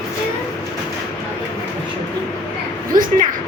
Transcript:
Jusna.